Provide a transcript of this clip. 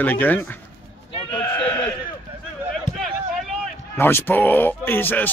Again. Nice ball. He's a